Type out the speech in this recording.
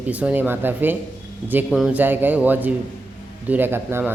পিছনে মাতাফে যে কোনো জায়গায় ওয়াজিব 2 রাকাত নামাজ।